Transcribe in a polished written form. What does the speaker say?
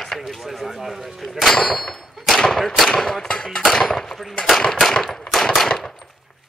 Thing that says it's authorized, because their team wants to be pretty much.